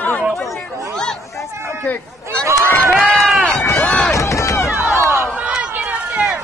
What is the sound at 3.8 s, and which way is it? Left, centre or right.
Chop, centre.